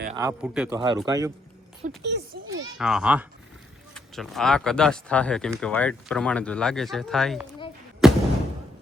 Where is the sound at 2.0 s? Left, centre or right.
Right.